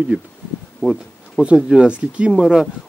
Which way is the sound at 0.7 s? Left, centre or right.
Centre.